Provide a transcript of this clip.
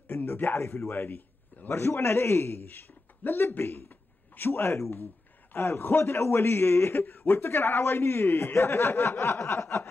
انه بيعرف الوالي. مرجوعنا لإيش؟ للبي. شو قالوا؟ قال خذ الأولية واتكل على العوينيه.